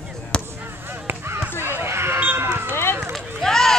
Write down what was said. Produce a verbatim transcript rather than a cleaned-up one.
Come on, Liv.